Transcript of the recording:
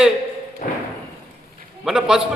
మన పసుపు.